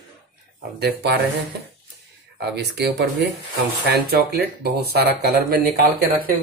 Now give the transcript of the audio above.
अब देख पा रहे हैं, अब इसके ऊपर भी हम फैन चॉकलेट बहुत सारा कलर में निकाल के रखे।